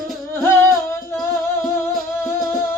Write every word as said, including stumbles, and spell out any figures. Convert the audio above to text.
হলো।